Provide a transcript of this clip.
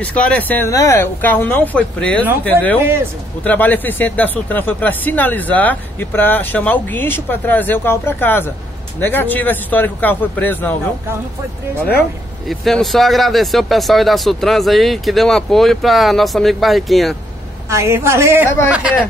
Esclarecendo, né? O carro não foi preso, não entendeu? Foi preso. O trabalho eficiente da Sutran foi para sinalizar e para chamar o guincho para trazer o carro para casa. Negativo essa história que o carro foi preso, não, viu? Não, o carro não foi preso. Valeu? Não. E temos só a agradecer o pessoal aí da Sutrans aí, que deu um apoio para nosso amigo Barriquinha. Aí, valeu! Vai, Barriquinha!